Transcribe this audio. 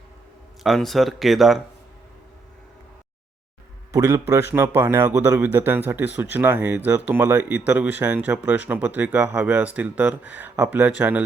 Answer Kedar. पुढील प्रश्न पाहण्याअगोदर विद्यार्थ्यांसाठी सूचना आहे, जर तुम्हाला इतर विषयांच्या प्रश्नपत्रिका हव्या असतील तर आपल्या चॅनल.